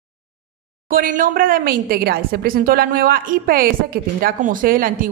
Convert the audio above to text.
Con el nombre de Meintegral se presentó la nueva IPS que tendrá como sede la antigua